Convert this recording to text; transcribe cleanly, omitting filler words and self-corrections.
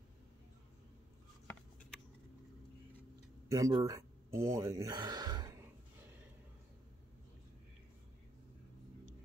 Number 1.